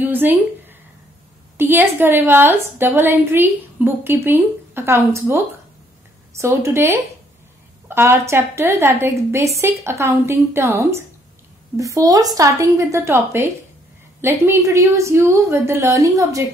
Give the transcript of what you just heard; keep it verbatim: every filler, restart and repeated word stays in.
Using T S Garewal's double entry bookkeeping accounts book. So today our chapter, that is basic accounting terms. Before starting with the topic, let me introduce you with the learning objective.